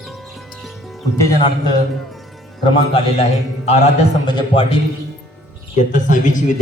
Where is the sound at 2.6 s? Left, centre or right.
Centre.